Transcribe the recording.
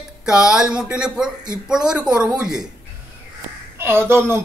കാൽമുട്ടിന് ഇപ്പോഴും ഒരു കുറവുമില്ലേ? അതൊന്നും.